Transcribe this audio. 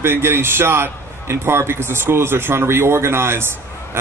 Been getting shot in part because the schools are trying to reorganize.